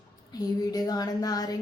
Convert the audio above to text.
ഈ വീഡിയോ കാണുന്ന ആരെങ്കിലും.